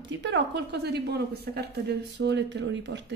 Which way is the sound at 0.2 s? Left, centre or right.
Right.